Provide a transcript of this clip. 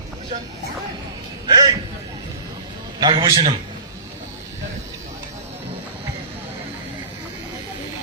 Nagabhushanam.